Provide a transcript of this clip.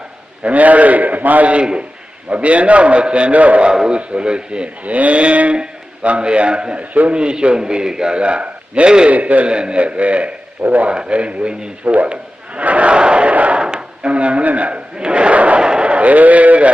ခင်ဗျားတို့အမှားကြီးကိုမပြင်တော့မစင်တော့ပါဘူးဆိုလို့ရှိရင်ဖြင့်သံဃာဖြင့်အရှုံးကြီးရှုံးပြီးကြလားမျက်ရည်ဆက်လက်နဲ့ပဲဘဝတိုင်းဝိညာဉ်ချုပ်ရတယ်။အမှန်မနဲ့နာဘူး။အဲဒါ။